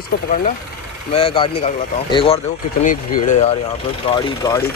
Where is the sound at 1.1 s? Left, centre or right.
Centre.